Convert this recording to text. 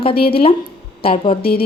দিয়ে দিলাম। তারপর দিয়ে।